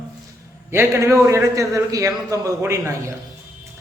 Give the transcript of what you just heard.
ஏற்கனவே ஒரு இடைத்தேர்தலுக்கு 250 கோடின்னாங்க.